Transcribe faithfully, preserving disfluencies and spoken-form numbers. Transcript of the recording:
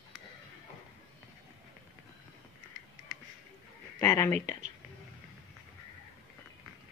Parameter.